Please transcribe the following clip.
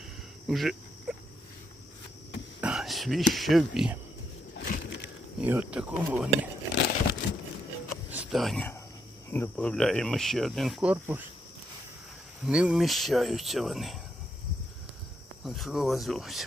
Вже свіщові. І от такому вони стані. Додаємо ще один корпус. Не вміщаються вони. От слова зовсім.